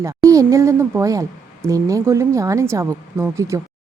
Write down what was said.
നീ എന്നിൽ നിന്നും പോയാൽ നിന്നെയും കൊല്ലും, ഞാനും ചാവും, നോക്കിക്കോ.